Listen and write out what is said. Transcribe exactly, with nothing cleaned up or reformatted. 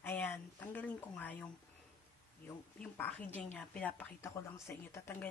Ayan, tanggalin ko nga yung, yung, yung packaging niya. Pinapakita ko lang sa inyo. Tatanggalin.